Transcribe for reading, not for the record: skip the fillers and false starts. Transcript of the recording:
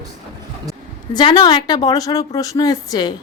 জানো, একটা বড়সড় প্রশ্ন এসছে।